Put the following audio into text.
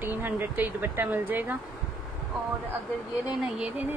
1300 का ये दुपट्टा मिल जाएगा। और अगर ये लेना।